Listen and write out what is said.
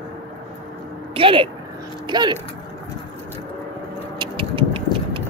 Get it! Get it!